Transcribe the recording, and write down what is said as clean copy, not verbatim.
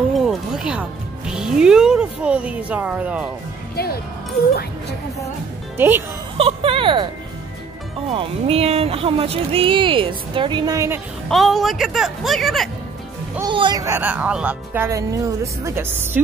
Oh, look how beautiful these are, though. They look gorgeous. They are. Oh man, how much are these? 39. Oh, look at that. Look at it. Look at it. I love. Got a new, this is like a suit.